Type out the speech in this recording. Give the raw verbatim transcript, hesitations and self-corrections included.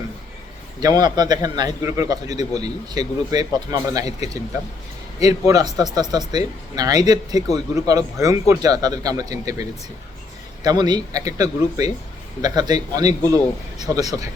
যেমন আপনারা দেখেন, নাহিদ গ্রুপের কথা যদি বলি, সেই গ্রুপে প্রথমে আমরা নাহিদকে চিনতাম। এরপর আস্তে আস্তে আস্তে আস্তে নাহিদের থেকে ওই গ্রুপ আরও ভয়ঙ্কর যারা, তাদেরকে আমরা চিনতে পেরেছি। তেমনই এক একটা গ্রুপে দেখা যায় অনেকগুলো সদস্য থাকে।